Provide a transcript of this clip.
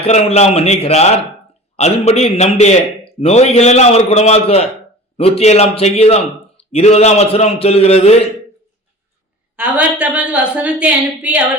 அக்கறம் இல்லாமல் மன்னிக்கிறார். அதன்படி நம்முடைய நோய்களெல்லாம் அவர் குணமாக்குவார். 107ஆம் சங்கீதம் 20ஆம் வசனம் சொல்கிறது, அவர் தமது வசனத்தை அனுப்பி.